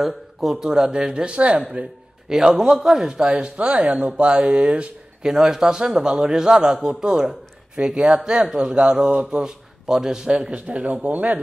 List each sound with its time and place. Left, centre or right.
0.0 s a man's voice: centre; by 1.6 s right
2.2 s speech: centre
5.2 s a man's voice: centre; by 11.3 s right